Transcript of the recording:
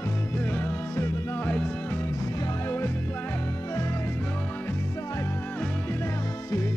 Into the night, sky was black, there was no one in sight. Looking out to